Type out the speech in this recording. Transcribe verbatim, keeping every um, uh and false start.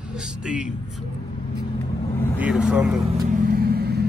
Steve did it for me.